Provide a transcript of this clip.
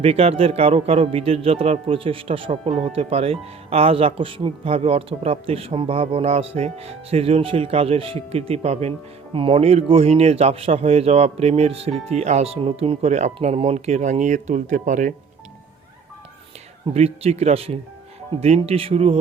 বেকারদের কারো কারো বিদেশ যাত্রার প্রচেষ্টা সফল হতে পারে। আজ আকস্মিকভাবে অর্থপ্রাপ্তির সম্ভাবনা আছে। সৃজনশীল কাজের স্বীকৃতি পাবেন। মনের গহীনে ঝাপসা হয়ে যাওয়া প্রেমের স্মৃতি আজ নতুন করে আপনার মনকে রাঙিয়ে তুলতে পারে। বৃশ্চিক রাশি, দিনটি শুরু।